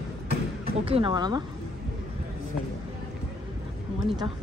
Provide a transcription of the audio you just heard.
Okay ना बनाना? हो नि त।